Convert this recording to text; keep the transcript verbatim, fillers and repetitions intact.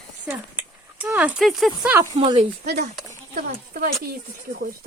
Все. А, це, це цап малий. Давай, давай, давай, ти їсточки хочеш.